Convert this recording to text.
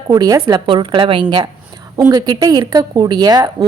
கூடிய சில பொருட்களை வைங்க. உங்ககிட்ட இருக்கக்கூடிய